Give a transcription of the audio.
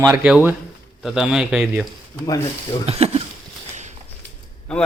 તમારે કેવું હે તો તમે કહી દો. મને.